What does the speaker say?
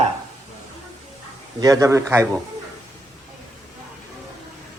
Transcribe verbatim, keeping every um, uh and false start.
যে যাবে খাইবো।